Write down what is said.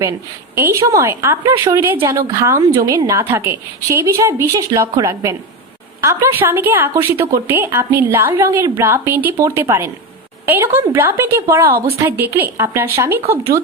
এই সময় আপনার শরীরে যেন ঘাম জমে না থাকে সেই বিষয়ে বিশেষ লক্ষ্য রাখবেন। আপনার স্বামীকে আকর্ষিত করতে আপনি লাল রঙের ব্রা পেন্টি পরতে পারেন। এরকম ব্রা পেন্টি পরা অবস্থায় দেখলে আপনার স্বামী খুব দ্রুত।